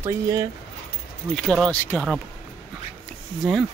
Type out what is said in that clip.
والكراسي كهرباء. زين.